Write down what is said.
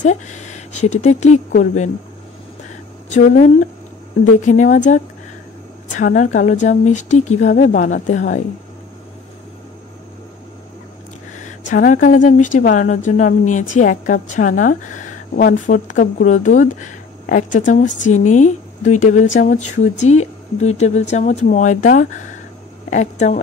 সেটিতে ক্লিক করবেন। চলুন দেখে নেওয়া যাক ছানার কালোজাম মিষ্টি কিভাবে বানাতে হয়। ছানার কালোজাম মিষ্টি বানানোর জন্য আমি নিয়েছি 1 কাপ ছানা, 1/4 কাপ গুঁড়ো দুধ, 1 চা চামচ চিনি, 2 টেবিল চামচ সুজি, 2 টেবিল চামচ ময়দা,